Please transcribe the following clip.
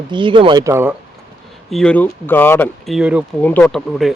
പ്രതീകമായിട്ടാണ് ഈ ഒരു ഗാർഡൻ, ഈ ഒരു പൂന്തോട്ടം ഇവിടെ.